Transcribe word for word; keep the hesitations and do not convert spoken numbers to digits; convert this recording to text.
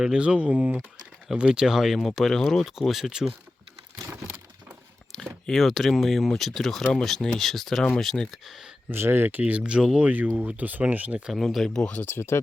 Реалізовуємо, витягаємо перегородку ось оцю і отримуємо чотирьохрамочний шестирамочник вже якийсь бджолою до соняшника, ну дай Бог зацвіте.